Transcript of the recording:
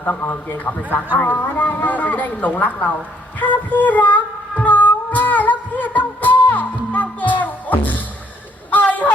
ต้องเอากางเกงเขาไปซักให้ อ๋อได้ได้ เขาจะได้หลงรักเรา ถ้าพี่รักน้องแน่แล้วพี่ต้องแก้กางเกง เอ้ย